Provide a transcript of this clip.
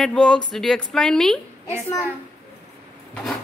Box. Did you explain me? Yes, ma'am.